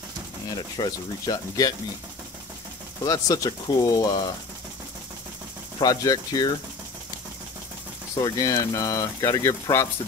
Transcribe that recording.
And it tries to reach out and get me. So that's such a cool project here. So again, got to give props to